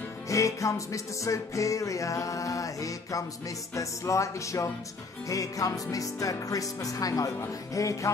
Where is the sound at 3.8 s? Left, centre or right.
Left.